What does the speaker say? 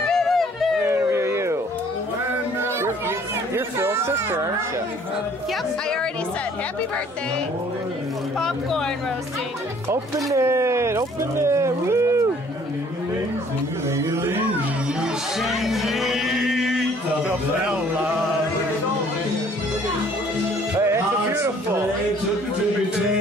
I'm gonna interview you. You're Phil's sister, aren't you? Yep, I already said happy birthday. Popcorn roasting. Open it! Open it! Woo! The Bella. Hey, it's beautiful.